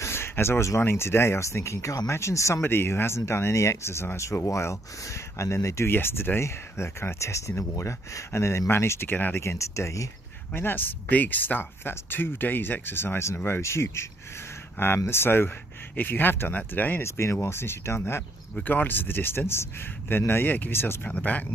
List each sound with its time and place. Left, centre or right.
0.0 s speech: left
5.9 s speech: left
9.4 s speech: left
10.5 s speech: left
15.0 s speech: left
17.0 s speech: left
18.6 s speech: left